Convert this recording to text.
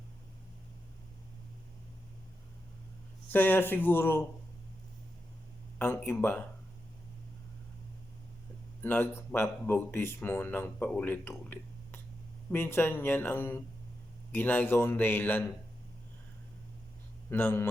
Kaya siguro ang iba nagpapabautismo ng paulit-ulit. Minsan yan ang ginagawang dahilan ng